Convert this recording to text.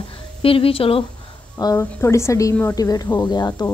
फिर भी चलो थोड़ी सा डीमोटिवेट हो गया। तो।